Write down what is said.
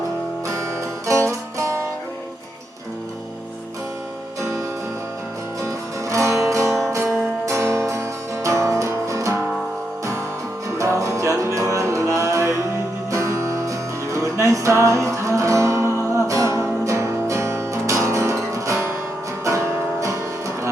เราจะเลื่อนไหล อยู่ในสายธาร